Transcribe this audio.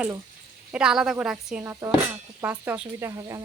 এটা আলাদা করে রাখছি না তো না খুব বাঁচতে অসুবিধা হবে।